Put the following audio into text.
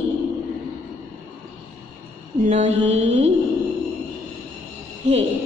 નહીં હે.